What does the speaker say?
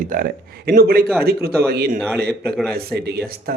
ಇನ್ನು ಬಳಿಕ ಅಧಿಕೃತವಾಗಿ ನಾಳೆ ಪ್ರಕರಣ ಎಸ್ಐಟಿಗೆ.